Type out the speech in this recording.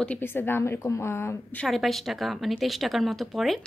প্রতি পিসের দাম এরকম 22.5 টাকা, মানে 23 টাকার মতো পড়ে।